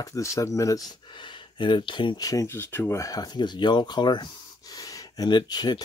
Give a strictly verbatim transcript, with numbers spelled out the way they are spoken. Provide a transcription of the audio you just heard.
After the seven minutes, and it changes to a, I think it's yellow color, and it.